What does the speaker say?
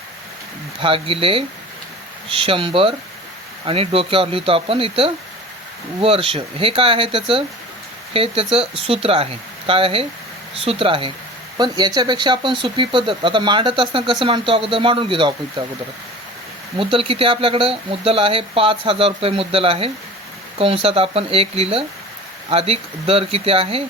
भागिले 100 आणि डोक्यावर लिहितो आपण इथं वर्ष. हे काय आहे त्याचं? हे त्याचं सूत्र आहे. काय आहे? सूत्र आहे. पण याच्यापेक्षा आपण सोपी पद्धत आता मांडत असताना कसं मांडतो, अगोदर मांडून घेतो आपण इथं. अगोदर मुद्दल किती आहे आपल्याकडं? मुद्दल आहे 5000 रुपये मुद्दल आहे. कंसात आपण एक लिहिलं, अधिक दर किती आहे?